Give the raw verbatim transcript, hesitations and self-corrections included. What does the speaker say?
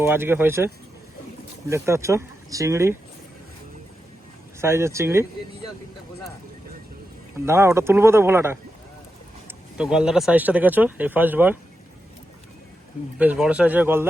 আজকে হয়েছে, দেখতে পাচ্ছ চিংড়ি সাইজের চিংড়ি। দাঁড়া, ওটা তুলবো তো ভোলাটা। তো গলদাটা সাইজটা দেখেছো, এই ফার্স্ট বার বেশ বড় সাইজের গলদা।